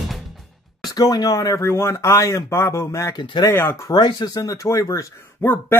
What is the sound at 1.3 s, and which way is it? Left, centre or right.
Speech, left.